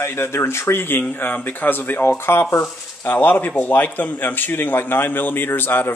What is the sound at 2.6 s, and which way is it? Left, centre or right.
Speech, left.